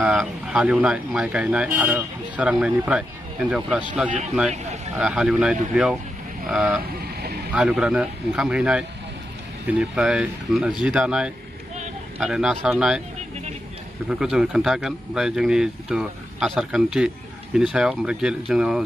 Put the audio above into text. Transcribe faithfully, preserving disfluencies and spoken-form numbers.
हालेवनाय, माइ गायनाय आरो सोरांनायनिफ्राय हिन्जावफ्रा सिथ्ला सिबनाय, हालेवनाय, दुब्लियाव हालेवग्रानो ओंखाम हैनाय, बेनिफ्राय जि दानाय आरो ना सारनाय, बेफोरखौ जोङो खोन्थागोन। ओमफ्राय जोंनि जिथु आसार खान्थि बिनि सायाव, ओमफ्राय जोंनाव।